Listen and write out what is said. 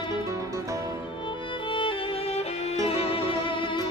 (no speech)